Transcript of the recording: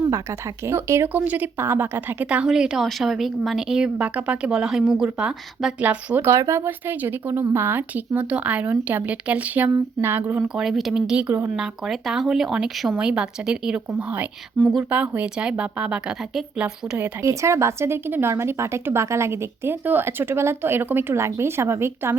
বাঁকা থাকে। তো এরকম যদি পা বাঁকা থাকে তাহলে এটা অস্বাভাবিক, মানে এই বাঁকা পাকে বলা হয় মুগুর পা বা ক্লাব ফুট। গর্ভাবস্থায় যদি কোনো মা ঠিকমতো iron tablet, calcium না গ্রহণ করে, ভিটামিন ডি গ্রহণ না করে, তাহলে অনেক সময় বাচ্চাদের এরকম হয়, মুগুর পা হয়ে যায় বা পা বাঁকা থাকে, ক্লাব ফুট হয়ে থাকে। এছাড়া বাচ্চাদের কিন্তু নর্মালি পাটা একটু বাঁকা লাগে দেখতে, তো ছোটোবেলায় তো এরকম একটু লাগবেই, স্বাভাবিক। তো আমি